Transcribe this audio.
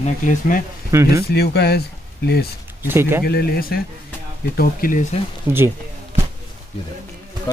Necklace में ये sleeve का है लेस, ठीक है, के लिए लेस है, ये टॉप की लेस है जी।